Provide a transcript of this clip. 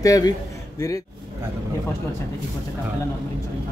हैं अभी धीरे. हे फर्स्ट वर्षात आहे, एक वर्षात आपल्याला नॉर्मल इन्शुरन्स.